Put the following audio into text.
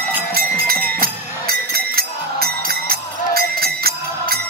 (no speech)